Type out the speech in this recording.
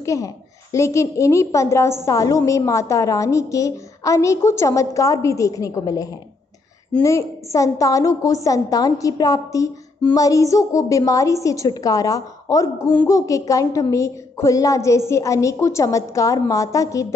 हैं, लेकिन इन्हीं 15 सालों में माता रानी के अनेकों चमत्कार भी देखने को मिले हैं। संतानों को संतान की प्राप्ति, मरीजों को बीमारी से छुटकारा और गूंगों के कंठ में खुलना जैसे अनेकों चमत्कार माता के।